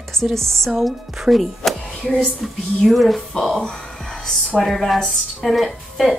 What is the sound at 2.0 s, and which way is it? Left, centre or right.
Speech, centre.